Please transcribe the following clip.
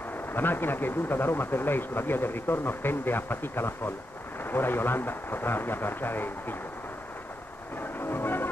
La macchina che è giunta da Roma per lei sulla via del ritorno fende a fatica la folla. Ora Yolanda potrà riabbracciare il figlio.